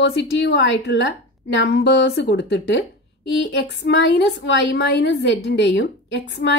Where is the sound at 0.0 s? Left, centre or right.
Left.